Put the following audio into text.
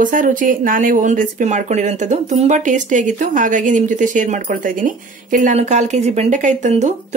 ಹೊಸ ರುಚಿ ನಾನೇ ಓನ್ ರೆಸಿಪಿ ಮಾಡ್ಕೊಂಡಿರೋಂಥದ್ದು, ತುಂಬಾ ಟೇಸ್ಟಿಯಾಗಿತ್ತು. ಹಾಗಾಗಿ ನಿಮ್ ಜೊತೆ ಶೇರ್ ಮಾಡ್ಕೊಳ್ತಾ ಇದ್ದೀನಿ. ಇಲ್ಲಿ ನಾನು 1/4 ಕೆಜಿ ಬೆಂಡೆಕಾಯಿ ತಂದು.